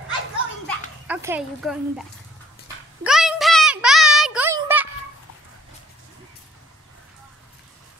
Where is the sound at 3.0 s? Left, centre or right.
Centre.